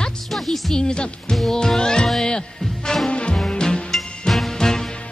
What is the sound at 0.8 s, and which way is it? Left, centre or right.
Speech, left.